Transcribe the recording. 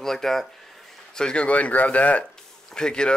Like that. So he's gonna go ahead and grab that, pick it up.